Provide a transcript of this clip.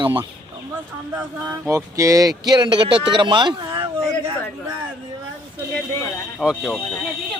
ஆமாம். ரொம்ப சந்தோஷம். ஓகே, கீரை ரெண்டு கட்டு எடுத்துக்கிறேம்மா. Okay okay.